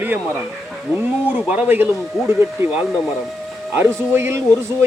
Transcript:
மரம், 300 பறவைகளும் கூடு கட்டி வாழ்ந்த மரம், அறுசுவையில் ஒரு சுவை.